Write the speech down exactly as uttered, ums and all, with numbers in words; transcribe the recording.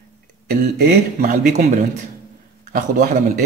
ال A مع ال B complement، هاخد واحدة من ال A.